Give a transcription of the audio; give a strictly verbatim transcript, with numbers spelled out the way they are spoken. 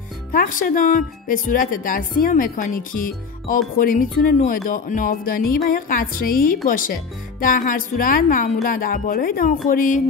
پخش دان به صورت دستی یا مکانیکی. آبخوری می‌تونه نوع ناودانی و یا قطره‌ای باشه. در هر صورت معمولا در بالای دانخوری.